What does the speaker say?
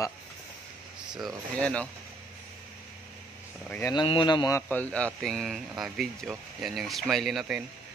So, yan oh. So, yan lang muna mga kol ating video. Yan yung smiley natin.